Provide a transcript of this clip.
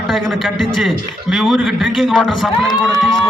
ట్యాంక్ను కట్టించి మీ ఊరికి drinking water supply కూడా తీసుకు.